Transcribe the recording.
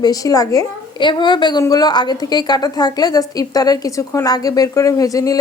বেশি লাগে। এভাবে বেগুনগুলো আগে থেকেই কাটা থাকলে জাস্ট ইফতারের কিছুক্ষণ আগে বের করে ভেজে নিলে।